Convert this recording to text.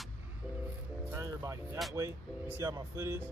Turn your body that way. You see how my foot is?